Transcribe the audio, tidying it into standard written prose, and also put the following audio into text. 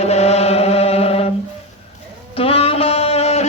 তোমার।